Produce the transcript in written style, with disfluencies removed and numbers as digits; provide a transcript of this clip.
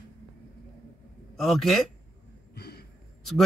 Okay.